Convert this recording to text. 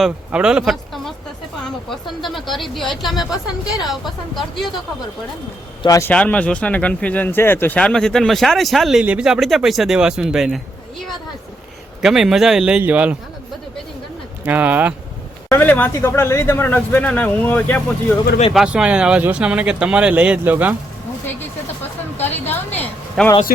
આપણે ઓલો મસ્ત મસ્ત છે, પણ આમાં પસંદ તમે કરી દ્યો. એટલા મેં પસંદ કર્યા, હવે પસંદ કરી દ્યો તો ખબર પડે ને. તો આ શારમાં જોશનાને કન્ફ્યુઝન છે, તો શારમાંથી તને શારે શાર લઈ લે, બીજા આપણે ક્યાં પૈસા દેવા અશ્વિનભાઈને? એ વાત સાચી. ગમે એ મજા આવે લઈ લ્યો, હાલો. હાલો, બધું પેકિંગ કરી નાખો. હા, ફેમિલી માંથી કપડાં લઈ લીધા મારા નક્ષભાઈના ને હું હવે ક્યાં પહોંચી ગયો ખબર ભાઈ? પાછું અહીંયા આવા જોશના મને કે તમારે લઈ જ લો કાં. હું ભેગી છે તો પસંદ કરી દઉં ને. તમારે.